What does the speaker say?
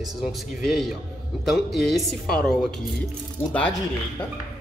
Vocês vão conseguir ver aí, ó. Então, esse farol aqui, o da direita,